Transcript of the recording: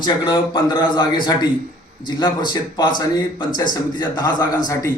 आमच्याकडं 15 जागेसाठी जिल्हा परिषद 5 आणि पंचायत समितीच्या 10 जागांसाठी.